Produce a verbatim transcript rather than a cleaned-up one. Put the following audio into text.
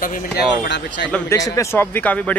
भी मिल जाएगा और वाह, बड़ा भी साइज में मिल जाएगा। मतलब देख सकते हैं शॉप भी काफ़ी बड़ी।